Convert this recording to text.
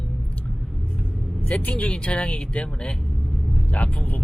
세팅 중인 차량이기 때문에 아픈 부분.